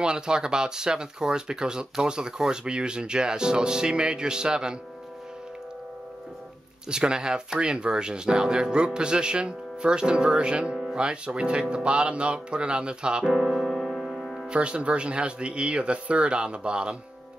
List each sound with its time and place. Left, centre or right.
0.0 s speech: centre
6.9 s speech: centre
13.3 s keyboard: centre
14.1 s music: centre
14.5 s speech: right